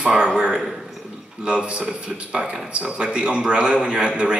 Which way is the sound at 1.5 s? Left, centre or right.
Right.